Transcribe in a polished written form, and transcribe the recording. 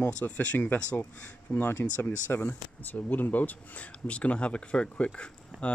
Motor fishing vessel from 1977. It's a wooden boat. I'm just going to have a very quick